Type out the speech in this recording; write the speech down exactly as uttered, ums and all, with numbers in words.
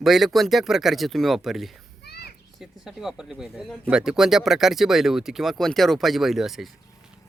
बैल कोणत्या प्रकारची तुम्ही वापरली? शेतीसाठी वापरली बैल. बरं, ती कोणत्या प्रकारची बैल होती किंवा कोणत्या रूपाची बैल असायची?